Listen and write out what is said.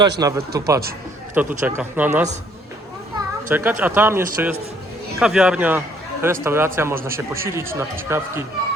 Nawet tu patrz, kto tu czeka na nas. Czekać, a tam jeszcze jest kawiarnia, restauracja, można się posilić, napić kawki.